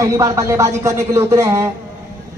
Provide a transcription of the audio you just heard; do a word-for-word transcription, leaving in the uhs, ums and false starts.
पहली बार बल्लेबाजी करने के लिए उतरे हैं।